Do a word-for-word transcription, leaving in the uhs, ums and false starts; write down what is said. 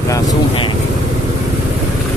Ra xuống hàng.